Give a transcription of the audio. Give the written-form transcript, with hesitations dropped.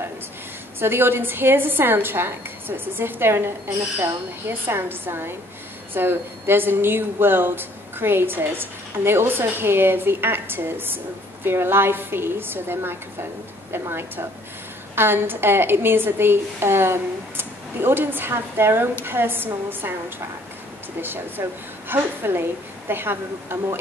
So the audience hears a soundtrack, so it's as if they're in a film, they hear sound design, so there's a new world created, and they also hear the actors via a live feed, so their microphone, they're mic'd up, and it means that the audience have their own personal soundtrack to this show, so hopefully they have a more